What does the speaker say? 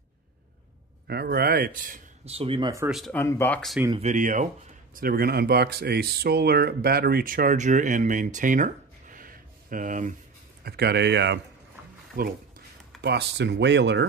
All right, this will be my first unboxing video. Today we're going to unbox a solar battery charger and maintainer. I've got a little Boston Whaler.